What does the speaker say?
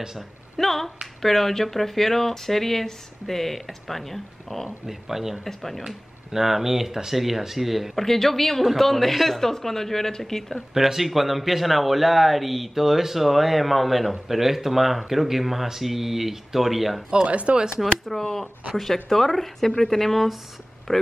No, pero yo prefiero series de España o de España. Español. Nada, a mí estas series así de... Porque yo vi un montón de estos cuando yo era chiquita. Pero así, cuando empiezan a volar y todo eso, más o menos. Pero esto más, creo que es más así historia. Oh, esto es nuestro proyector. Siempre tenemos